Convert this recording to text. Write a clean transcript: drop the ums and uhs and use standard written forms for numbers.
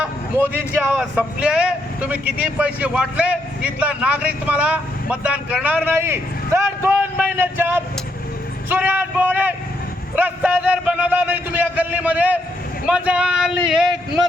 मोदींची आवाज संपली आहे. तुम्ही किती पैसे वाटले, इथला नागरिक तुम्हाला मतदान करणार नाही. जर 2 महिन्याच्या आत सूर्यात बोळे रस्ता जर बनवला नाही तुम्ही या गल्लीमध्ये, मजा आली एक मत.